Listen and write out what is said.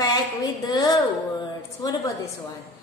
Back with the words. What about this one?